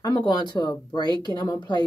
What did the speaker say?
I'm going to go into a break and I'm going to play.